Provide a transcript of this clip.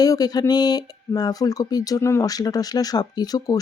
যাই হোক, এখানে ফুলকপির জন্য মশলা টশলা সব কিছু।